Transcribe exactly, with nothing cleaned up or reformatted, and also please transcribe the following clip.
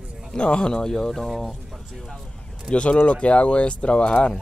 No, no, yo no. Yo solo lo que hago es trabajar.